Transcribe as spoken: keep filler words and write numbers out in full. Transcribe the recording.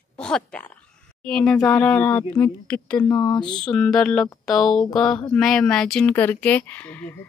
बहुत प्यारा। ये नज़ारा रात में कितना सुंदर लगता होगा, मैं इमेजिन करके।